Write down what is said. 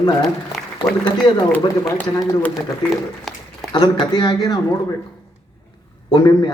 ಒಂದು ಕತೆ ಅದ ಅವ್ರ ಬಗ್ಗೆ, ಭಾಳ ಚೆನ್ನಾಗಿರುವಂಥ ಕತೆ ಅದು. ಅದನ್ನು ಕಥೆಯಾಗೇ ನಾವು ನೋಡಬೇಕು ಒಮ್ಮೊಮ್ಮೆ.